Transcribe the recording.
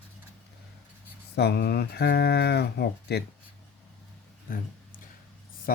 2567นะครับ